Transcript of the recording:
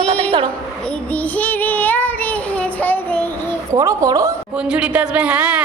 তাড়াতাড়ি করো। করো করো। কোন ঝুড়িতে আসবে? হ্যাঁ।